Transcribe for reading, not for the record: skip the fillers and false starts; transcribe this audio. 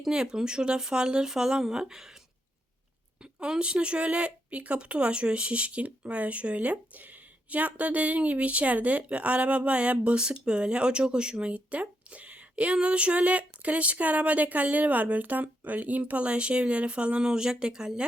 Ne yapılmış. Şurada farları falan var. Onun dışında şöyle bir kaputu var. Şöyle şişkin. Baya şöyle. Jantları dediğim gibi içeride ve araba baya basık böyle. O çok hoşuma gitti. Yanında da şöyle klasik araba dekalleri var. Böyle tam böyle Impala Chevrolet'e falan olacak dekaller.